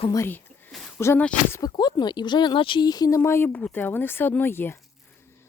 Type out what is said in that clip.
Комарі. Вже наче спекотно і вже наче їх і не має бути, а вони все одно є.